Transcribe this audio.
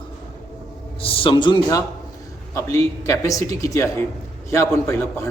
समजून घ्या, आपली कॅपॅसिटी किती आहे हे आपण पहिलं पाहणं.